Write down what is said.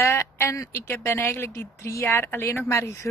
En ik ben eigenlijk die 3 jaar alleen nog maar